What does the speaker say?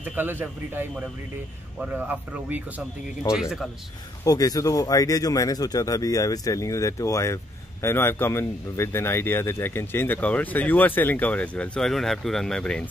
The colors every time or every day or after a week or something, you can change the colors. Okay, so the idea जो मैंने सोचा था अभी, I was telling you that, oh, I know I've come in with an idea that I can change the cover. So you are selling cover as well, so I don't have to run my brains.